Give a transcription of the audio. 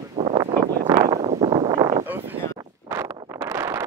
Hopefully it's good. Oh, yeah.